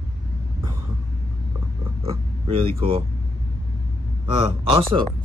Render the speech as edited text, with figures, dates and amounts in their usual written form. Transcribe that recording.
Really cool. Also,